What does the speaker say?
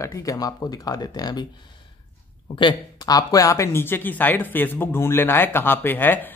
ठीक है, हम आपको दिखा देते हैं अभी। ओके, आपको यहाँ पे नीचे की साइड फेसबुक ढूंढ लेना है कहाँ पे है।